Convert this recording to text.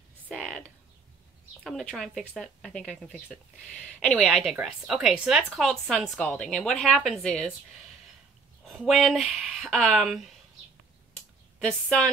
Sad. I'm going to try and fix that. I think I can fix it. Anyway, I digress. Okay, so that's called sunscalding. And what happens is when the sun